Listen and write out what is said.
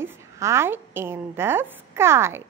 High in the sky.